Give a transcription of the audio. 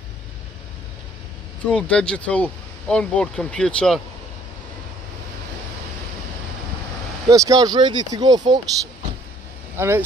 Full digital onboard computer. This car's ready to go, folks, and it